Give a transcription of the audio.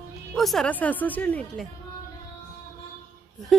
બહુ સરસ હસું છું ને એટલે.